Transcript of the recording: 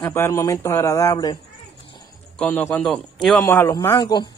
A pasar momentos agradables. Cuando íbamos a los mangos.